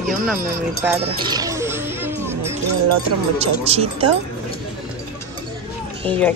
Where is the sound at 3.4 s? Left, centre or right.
Right.